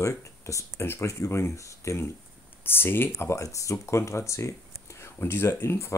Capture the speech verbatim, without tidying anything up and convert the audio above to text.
Das entspricht übrigens dem C, aber als Subkontra C. Und dieser Infra